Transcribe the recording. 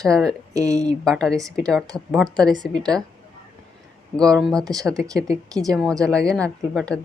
এই বাটা রেসিপিটা অর্থাৎ ভর্তা রেসিপিটা গরম ভাতের সাথে খেতে কী যে মজা লাগে নারকেল বাটা।